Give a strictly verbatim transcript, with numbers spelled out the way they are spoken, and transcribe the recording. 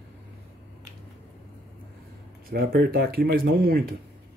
Você vai apertar aqui, mas não muito.